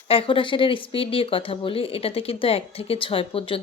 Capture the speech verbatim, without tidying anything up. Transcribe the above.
এখন আসেন এর স্পিড নিয়ে কথা বলি। এটাতে কিন্তু এক থেকে ছয় পর্যন্ত।